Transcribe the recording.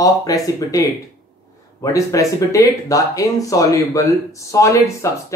Of precipitate. What is precipitate? The insoluble solid substance.